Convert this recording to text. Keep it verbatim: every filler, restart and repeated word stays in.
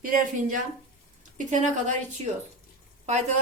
Birer fincan bitene kadar içiyoruz. Faydalı.